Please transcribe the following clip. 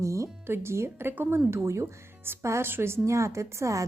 Ні, тоді рекомендую спершу зняти цедру.